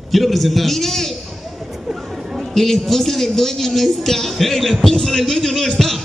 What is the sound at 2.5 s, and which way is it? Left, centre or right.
A man's voice, centre.